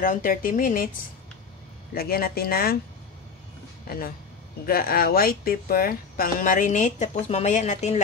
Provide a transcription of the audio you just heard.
Around 30 minutes, lagyan natin ng white pepper pang marinate. Tapos mamaya natin.